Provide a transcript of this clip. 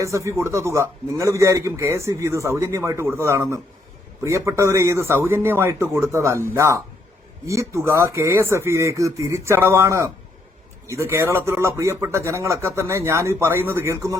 KSFE കൊടുത്ത തുക നിങ്ങൾ വിചാരിക്കും KSFE ഇത് സൗജന്യമായിട്ട് കൊടുത്തതാണെന്ന്. പ്രിയപ്പെട്ടവരെ, ഇത് സൗജന്യമായിട്ട് കൊടുത്തതല്ല. ഈ തുക KSFEയിലേക്ക് തിരിച്ചടവാണ്. ഇത് കേരളത്തിലുള്ള പ്രിയപ്പെട്ട ജനങ്ങളൊക്കെ തന്നെ ഞാൻ ഈ പറയുന്നത് കേൾക്കുന്നുണ്ട്.